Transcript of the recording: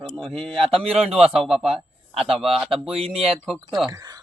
हे आता मी रंडू असाव बापा. आता बहिणी आहेत फक्त.